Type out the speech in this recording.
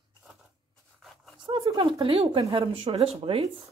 صافي كنقليو وكنهرمشو علاش بغيت.